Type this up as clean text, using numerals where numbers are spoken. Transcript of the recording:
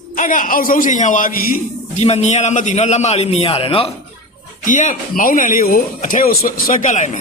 အဲ့ကအောက်ဆုံးချိန်ရောက်သွားပြီ။ဒီမှာမြင်ရလားမသိနော်လက်မလေးမြင်ရတယ်နော်ဒီကမောင်းတံလေးကိုအထဲကိုဆွဲကပ်လိုက်မယ်။